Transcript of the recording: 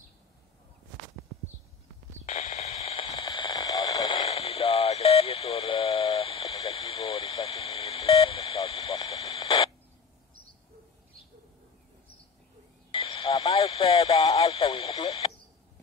Alfa Whisky da Gladiator, negativo, ripetimi il primo messaggio, basta. Mike da Alfa Whisky.